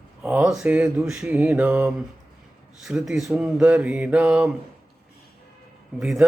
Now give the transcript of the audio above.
ஆசேதுஷீனாம் ஸ்ருதிசுந்தரீணாம்.